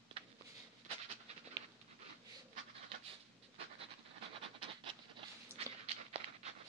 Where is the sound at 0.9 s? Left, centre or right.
Right.